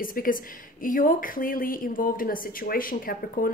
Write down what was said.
Is because you're clearly involved in a situation, Capricorn,